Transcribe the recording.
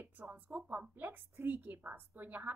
Electrons को complex 3 के पास। तो यहाँ।